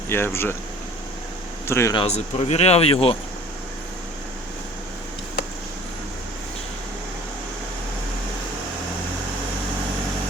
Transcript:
Я вже три рази провіряв його.